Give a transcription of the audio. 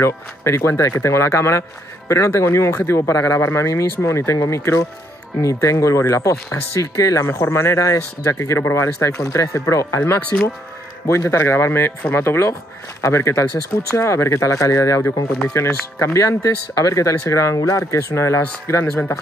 Pero me di cuenta de que tengo la cámara, pero no tengo ni un objetivo para grabarme a mí mismo, ni tengo micro, ni tengo el GorillaPod. Así que la mejor manera es, ya que quiero probar este iPhone 13 Pro al máximo, voy a intentar grabarme formato vlog, a ver qué tal se escucha, a ver qué tal la calidad de audio con condiciones cambiantes, a ver qué tal ese gran angular, que es una de las grandes ventajas.